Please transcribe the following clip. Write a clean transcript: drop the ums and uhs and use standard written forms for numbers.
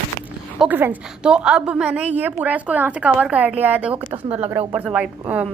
Okay friends, तो अब मैंने ये पूरा इसको यहाँ से कवर कर लिया है। देखो कितना सुंदर लग रहा है ऊपर से वाइट।